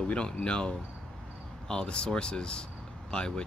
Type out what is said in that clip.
We don't know all the sources by which.